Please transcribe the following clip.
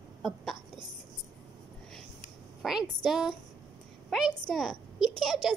About this. Prankster! Prankster! You can't just